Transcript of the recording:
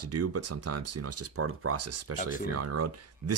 To do, but sometimes, you know, it's just part of the process, especially if you're on your own. This